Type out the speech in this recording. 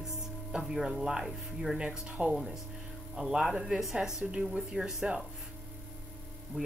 Of your life, your next wholeness. A lot of this has to do with yourself. We